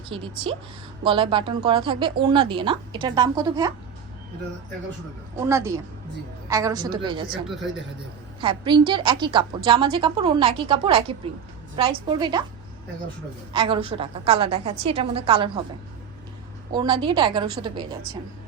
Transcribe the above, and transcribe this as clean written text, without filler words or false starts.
দেখিয়ে দিচ্ছি, গলায় বাটন করা থাকবে, ওড়না দিয়ে না। এটার দাম কত ভাইয়া? এটা 1100 টাকা। ওড়না দিয়ে। জি। 1100-তে পেয়ে যাচ্ছেন। একটা খালি দেখা যায়। হ্যাঁ, প্রিন্টের একই কাপড়, জামা যে কাপড় ওড়না একই কাপড়, একই প্রিন্ট। প্রাইস পড়বে এটা 1100 টাকা। 1100 টাকা। কালার দেখাচ্ছি, এটার মধ্যে কালার হবে। ওড়না দিয়ে এটা 1100-তে পেয়ে যাচ্ছেন।